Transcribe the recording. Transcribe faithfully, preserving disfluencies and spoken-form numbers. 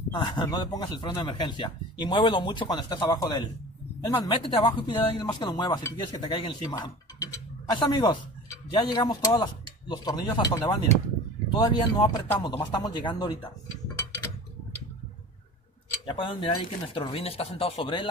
No le pongas el freno de emergencia. Y muévelo mucho cuando estés abajo de él. Es más, métete abajo y pide a alguien más que lo mueva si tú quieres que te caiga encima. Ahí está, amigos. Ya llegamos todos las, los tornillos hasta donde van, miren. Todavía no apretamos, nomás estamos llegando ahorita. Ya podemos mirar ahí que nuestro rin está sentado sobre la